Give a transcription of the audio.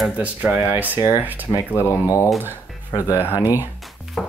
I have this dry ice here to make a little mold for the honey.